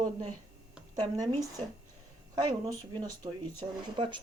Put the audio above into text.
Одне темне місце, хай воно собі настоїться. Але вже бачу,